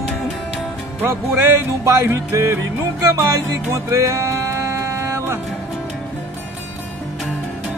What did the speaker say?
Procurei no bairro inteiro e nunca mais encontrei ela.